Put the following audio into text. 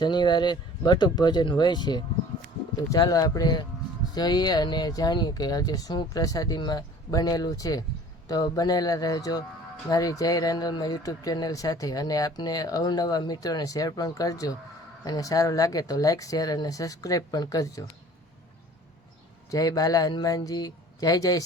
શનિવારે બટુક ભોજન હોય છે. તો ચાલો આપણે જઈએ અને જાણીએ કે આજે શું પ્રસાદીમાં બનેલું છે. તો બનેલા રહેજો મારી જય રાંદલમાં યુટ્યુબ ચેનલ સાથે અને આપને અવનવા મિત્રોને શેર પણ કરજો અને સારું લાગે તો લાઇક, શેર અને સબસ્ક્રાઈબ પણ કરજો. જય બાલા હનુમાનજી, જય જય.